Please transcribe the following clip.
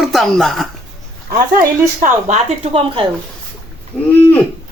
করতাম না। আচ্ছা ইলিশ খাও, ভাত একটু কম খাও।